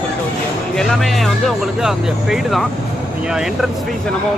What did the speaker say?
சொல்லிட்டு ஒரு கேம். இது எல்லாமே வந்து உங்களுக்கு அந்த பெய்டு தான். நீங்கள் என்ட்ரன்ஸ் ஃபீஸ் என்னமோ.